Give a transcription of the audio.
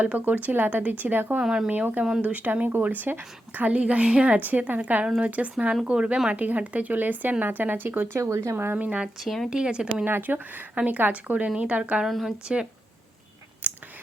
গল্প করছি, লাতা দিচ্ছি। দেখো আমার মেয়েও কেমন দুষ্টামি করছে, খালি গায়ে আছে। তার কারণ হচ্ছে স্নান করবে, মাটি ঘাঁটতে চলে এসছে আর নাচানাচি করছে। বলছে মা আমি নাচছি। আমি ঠিক আছে তুমি নাচো, আমি কাজ করে নিই। তার কারণ হচ্ছে।